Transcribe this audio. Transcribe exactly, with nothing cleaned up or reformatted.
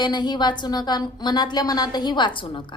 वाचू नका, मनातल्या मनातही वाचू नका.